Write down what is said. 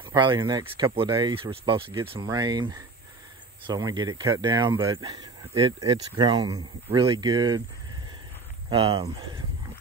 Probably in the next couple of days we're supposed to get some rain, so I'm gonna get it cut down, but it's grown really good.